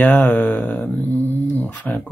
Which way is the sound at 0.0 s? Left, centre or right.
Left.